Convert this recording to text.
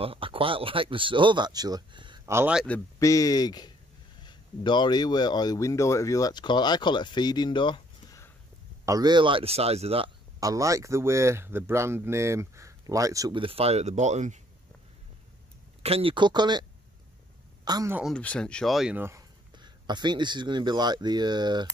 I quite like the stove actually. I like the big door here, or the window, whatever you like to call it. I call it a feeding door. I really like the size of that. I like the way the brand name lights up with the fire at the bottom. Can you cook on it? I'm not 100% sure, you know. I think this is going to be like the